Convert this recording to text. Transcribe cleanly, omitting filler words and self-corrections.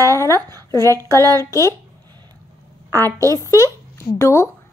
है ना red colour के आटे से डो।